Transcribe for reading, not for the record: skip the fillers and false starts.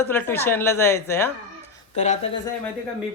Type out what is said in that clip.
तुला ट्युशनला जायचं आहे. हा, तर आता कसं आहे माहिती आहे का, मी.